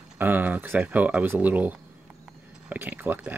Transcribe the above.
Because I felt I was a little... I can't collect that.